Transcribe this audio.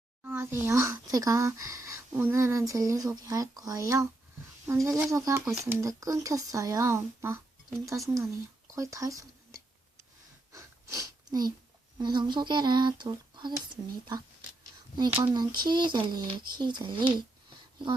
안녕하세요. 제가 오늘은 젤리 소개할 거예요. 젤리 소개하고 있었는데 끊겼어요. 아, 좀 짜증나네요. 거의 다 했었는데. 네, 영상 소개를 하도록 하겠습니다. 이거는 키위 젤리예요. 키위 젤리. 이거.